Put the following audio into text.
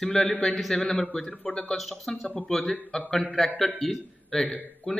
Similarly, 27 number question, for the construction of a project a contractor is, right? कुनै।